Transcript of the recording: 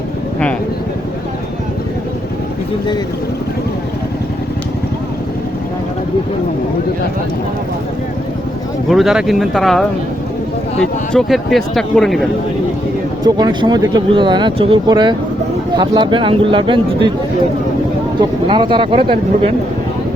হ্যাঁ, গরু যারা কিনবেন তারা এই চোখের টেস্টটা করে নেবেন। চোখ অনেক সময় দেখলে বোঝা যায় না, চোখের উপরে হাত লাড়বেন, আঙ্গুল লাড়বেন, যদি চোখ নাড়াচাড়া করে তাহলে ধরবেন।